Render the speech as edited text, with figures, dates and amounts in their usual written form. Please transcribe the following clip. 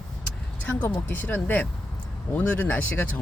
찬 거 먹기 싫은데 오늘은 날씨가